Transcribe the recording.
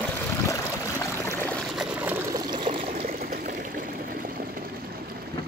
(no speech)